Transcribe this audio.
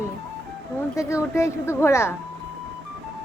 ঘুম থেকে উঠেই শুধু ঘোরা।